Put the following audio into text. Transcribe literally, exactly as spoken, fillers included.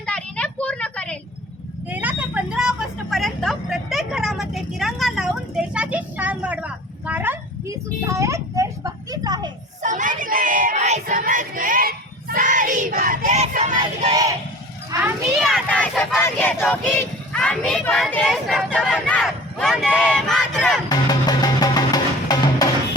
इमानदारीने पूर्ण करेल. तेरा ते पंधरा ऑगस्ट पर्यंत प्रत्येक घरामध्ये तिरंगा लावून देशाची शान वाढवा, कारण ही सुद्धा एक देशभक्तीच आहे. समझ गए भाई, समझ गए, सारी बातें समझ गए. आम्ही आता शपथ घेतो की आम्ही पण देशभक्त बनणार. वंदे मातरम.